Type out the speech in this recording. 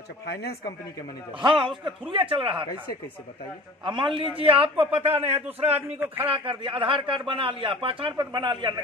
अच्छा, finance company के manager. हाँ, उसके थ्रू ये चल रहा था। कैसे कैसे बताइए। अब मान लीजिए आपको पता नहीं है, दूसरा आदमी को खड़ा कर दिया, आधार कार्ड बना लिया, पहचान पत्र बना लिया।